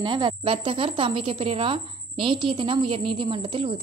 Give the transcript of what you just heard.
என வர்த்தகர் தம்பிக்க பெரேரா நேற்றைய தினம் உயர் நீதிமன்றத்தில்.